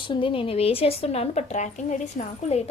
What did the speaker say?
నేను వేసేస్తున్నాను, but tracking IDs నాకు లేట్.